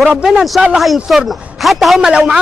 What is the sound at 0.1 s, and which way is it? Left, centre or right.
Speech, centre.